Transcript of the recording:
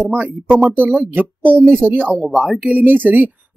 இப்ப மட்டும் இல்ல, எப்பவுமே சரி, அவங்க வாழ்க்கையிலுமே சரி.